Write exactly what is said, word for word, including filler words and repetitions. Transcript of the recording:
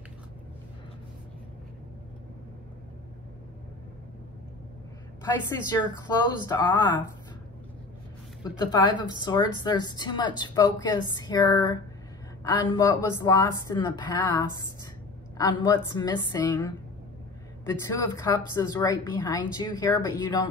Pisces, you're closed off. With the Five of Swords, there's too much focus here on what was lost in the past, on what's missing. The Two of Cups is right behind you here, but you don't